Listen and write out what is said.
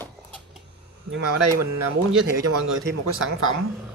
Nhưng mà ở đây mình muốn giới thiệu cho mọi người thêm một cái sản phẩm.